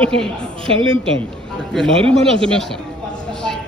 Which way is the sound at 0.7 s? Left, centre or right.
Centre.